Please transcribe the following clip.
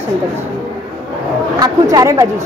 કરીશું. આખું ચારે બાજુ.